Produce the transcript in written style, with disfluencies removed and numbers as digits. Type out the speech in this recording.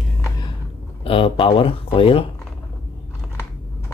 Power coil.